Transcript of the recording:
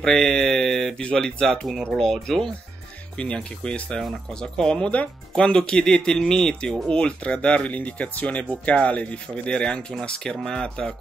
Previsualizzato un orologio, quindi anche questa è una cosa comoda. Quando chiedete il meteo, oltre a darvi l'indicazione vocale, vi fa vedere anche una schermata.